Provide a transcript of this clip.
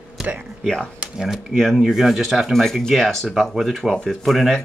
There. Yeah, and again, you're going to just have to make a guess about where the 12th is. Put an X.